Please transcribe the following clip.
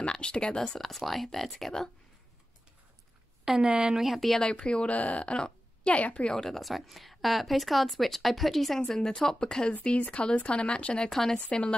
Match together, so that's why they're together. And then we have the yellow pre-order, oh, no, yeah, pre-order, that's right. Postcards, which I put Jisung's in the top because these colours kind of match and they're kind of similar.